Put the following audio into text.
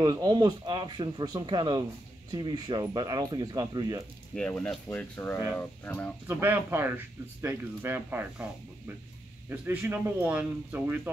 It was almost optioned for some kind of TV show, but I don't think it's gone through yet. Yeah, with Netflix or Paramount. It's a vampire stake is a vampire comic book, but it's issue number 1, so we thought.